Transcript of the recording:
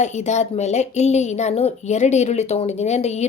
ಇದಾದಮೇಲೆ ಇಲ್ಲಿ ನಾನು 2 ಈರುಳ್ಳಿ ತೊಗೊಂಡಿದ್ದೀನಿ. ಅಂದರೆ.